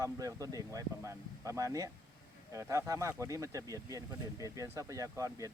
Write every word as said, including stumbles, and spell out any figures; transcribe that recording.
ความรวยของตนเองไว้ประมาณประมาณเนี้ย เออถ้าถ้ามากกว่านี้มันจะเบียดเบียนคนอื่นเบียดเบียนทรัพยากรเบียด